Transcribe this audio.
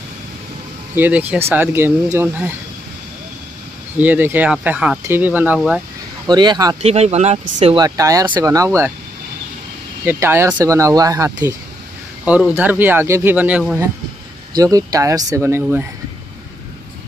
ये देखिए शायद गेमिंग जोन है। ये देखिए यहाँ पे हाथी भी बना हुआ है। और ये हाथी भाई बना किससे हुआ है? टायर से बना हुआ है। ये टायर से बना हुआ है हाथी। और उधर भी आगे भी बने हुए हैं जो कि टायर से बने हुए हैं।